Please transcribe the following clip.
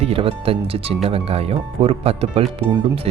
25 சின்ன வெங்காயம், ஒரு 10 பல் பூண்டும்.